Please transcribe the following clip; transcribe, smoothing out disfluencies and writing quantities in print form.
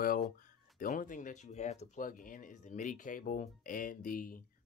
Well, the only thing that you have to plug in is the MIDI cable and the